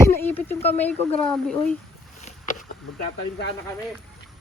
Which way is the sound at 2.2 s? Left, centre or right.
Left.